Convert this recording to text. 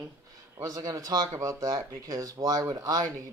I wasn't going to talk about that because why would I need